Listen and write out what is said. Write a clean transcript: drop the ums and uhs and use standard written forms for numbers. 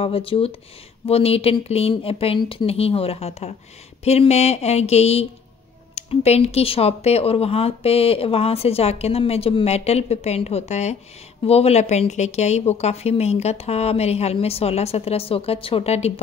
बावजूद वो neat and clean paint नहीं हो रहा था। फिर मैं गई पेंट की शॉप पे और वहाँ से जाके ना मैं जो मेटल पे पेंट होता है वो वाला पेंट लेके आई। वो काफ़ी महंगा था, मेरे ख्याल में 1600-1700 का छोटा डिब्बा।